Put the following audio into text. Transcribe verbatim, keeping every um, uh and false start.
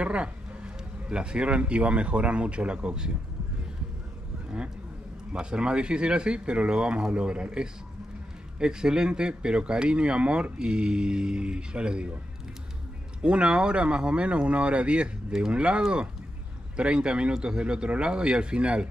La cierran y va a mejorar mucho la cocción. ¿Eh? Va a ser más difícil así, pero lo vamos a lograr. Es excelente, pero cariño y amor, y ya les digo, una hora más o menos, una hora diez de un lado, treinta minutos del otro lado, y al final.